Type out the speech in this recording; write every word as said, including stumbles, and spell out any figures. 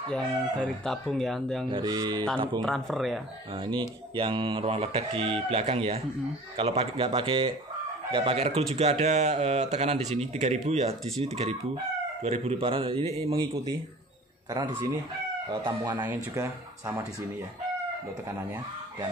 Yang dari tabung ya, yang dari tabung transfer ya. Nah, ini yang ruang ledak di belakang ya. Mm-hmm. Kalau pakai nggak pakai nggak pakai regul juga ada eh, tekanan di sini tiga ribu ya, di sini tiga ribu, dua ribu lima ratus. Ini mengikuti karena di sini eh, tampungan angin juga sama di sini ya untuk tekanannya. Dan